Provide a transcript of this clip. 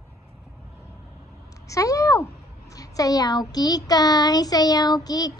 Sayaw! Sayaw kikay, sayaw kikay.